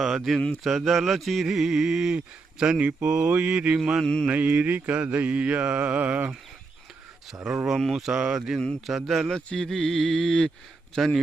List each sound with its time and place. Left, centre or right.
0.0 s speech: centre
2.1 s speech: centre
2.8 s mantra: right
4.0 s mantra: centre
4.3 s mantra: right
7.5 s speech: centre
8.9 s speech: centre
9.3 s mantra: centre
10.9 s speech: centre